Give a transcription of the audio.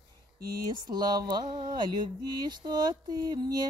И слова любви, что ты мне.